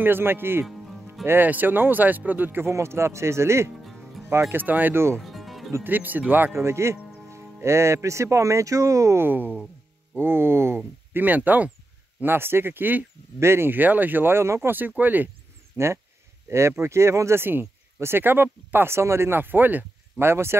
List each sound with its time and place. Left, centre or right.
0.0 s speech: right
3.8 s music: centre
4.3 s speech: right
5.2 s music: centre
5.9 s speech: right
15.7 s speech: right